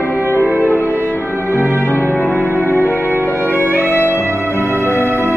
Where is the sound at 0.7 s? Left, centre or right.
Left.